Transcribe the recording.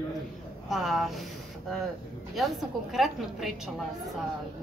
Pa, ja da sam konkretno pričala sa